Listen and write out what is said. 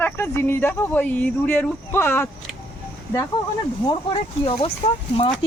একটা জিনিস দেখো, ওই ইঁদুরের উৎপাত দেখো, ওখানে ঢোঁড় করে কি অবস্থা, মাটি।